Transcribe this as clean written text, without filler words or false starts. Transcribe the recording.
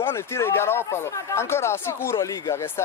Buono il tiro di Garofalo, ancora sicuro Liga che sta